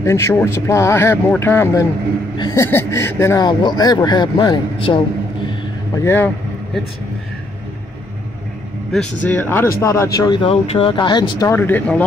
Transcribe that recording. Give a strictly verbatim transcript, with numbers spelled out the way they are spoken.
in short supply. I have more time than than I will ever have money. So, but yeah, it's this is it. I just thought I'd show you the old truck. I hadn't started it in a long